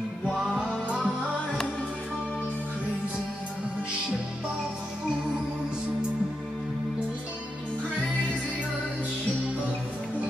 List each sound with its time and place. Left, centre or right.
0.4 s music: centre